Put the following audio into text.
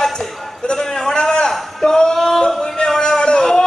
છે. તો તમે મેહોણા વાળા? તો હું મેહોણા વાળો.